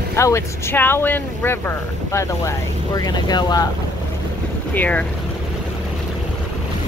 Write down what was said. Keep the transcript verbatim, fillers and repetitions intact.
Oh, it's Chowan River, by the way. We're gonna go up here.